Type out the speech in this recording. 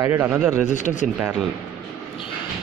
Added another resistance in parallel.